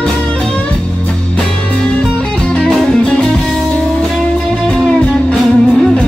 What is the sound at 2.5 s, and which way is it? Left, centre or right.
Music, centre.